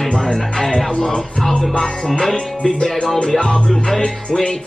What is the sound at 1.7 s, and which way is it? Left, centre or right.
Music, left.